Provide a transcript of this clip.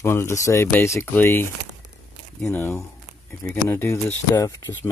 Wanted to say basically, you know, if you're going to do this stuff, just